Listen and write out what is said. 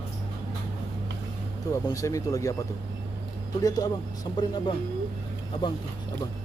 Tuh Abang Semi itu lagi apa tuh? Tuh lihat tuh abang, samperin abang. Abang tuh, abang.